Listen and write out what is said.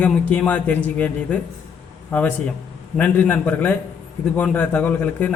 முக்கியமாக தெரிஞ்சிக்க வேண்டியது அவசியம். நன்றி நண்பர்களே. இது போன்ற தகவல்களுக்கு.